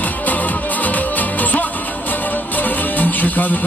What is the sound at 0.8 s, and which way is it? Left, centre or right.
Music, left.